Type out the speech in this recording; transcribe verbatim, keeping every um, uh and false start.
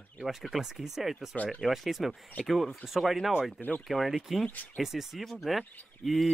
Eu acho que eu classifiquei certo, pessoal. Eu acho que é isso mesmo. É que eu só guardei na ordem, entendeu? Porque é um arlequim recessivo, né? E...